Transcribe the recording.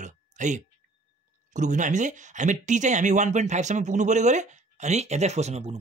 है। कुरो बुझ्नु, हामी टी चाहिँ हामी 1.5सम्म पुग्नु पऱ्यो गरे, अनि यता 4सम्म पुग्नु।